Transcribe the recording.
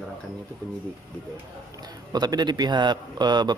Menerangkannya itu penyidik gitu. Oh, tapi dari pihak